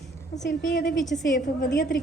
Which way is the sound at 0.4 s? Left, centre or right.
Left.